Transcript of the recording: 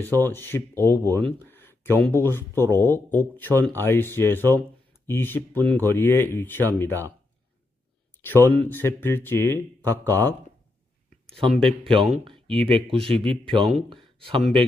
15분, 경부고속도로 옥천 IC에서 20분 거리에 위치합니다. 전 세 필지 각각 300평, 292평,